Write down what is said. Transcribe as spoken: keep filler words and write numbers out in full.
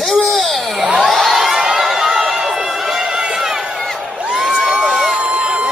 대회!